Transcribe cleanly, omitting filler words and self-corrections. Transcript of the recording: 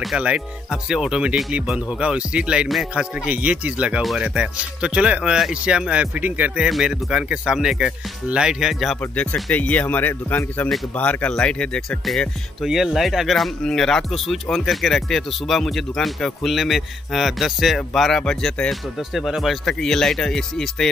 का लाइट आपसे ऑटोमेटिकली बंद होगा और स्ट्रीट लाइट में खास करके ये चीज़ लगा हुआ रहता है। तो चलो इससे हम फिटिंग करते हैं। मेरे दुकान के सामने एक लाइट है जहाँ पर देख सकते हैं, ये हमारे दुकान के सामने एक बाहर का लाइट है, देख सकते हैं। तो ये लाइट अगर हम रात को स्विच ऑन करके रखते हैं तो सुबह मुझे दुकान खुलने में 10 से 12 बज जाता है। तो 10 से 12 बजे तक ये लाइट इस